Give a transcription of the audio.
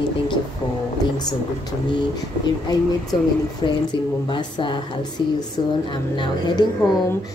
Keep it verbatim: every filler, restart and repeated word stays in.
Thank you for being so good to me. I made so many friends in Mombasa. I'll see you soon. I'm now heading home.